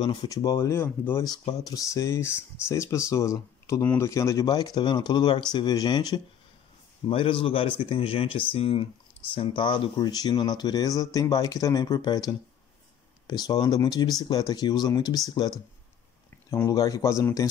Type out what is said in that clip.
Jogando futebol ali, ó. 2, 4, 6, 6 pessoas, ó. Todo mundo aqui anda de bike, tá vendo? Todo lugar que você vê gente, a maioria dos lugares que tem gente assim, sentado, curtindo a natureza, tem bike também por perto, né? O pessoal anda muito de bicicleta aqui, usa muito bicicleta. É um lugar que quase não tem.